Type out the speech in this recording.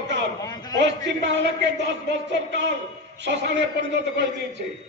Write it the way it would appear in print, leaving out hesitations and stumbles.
পশ্চিম বাংলাকে 10 বছর কাল শ্মশানে পরিণত করে দিয়েছে।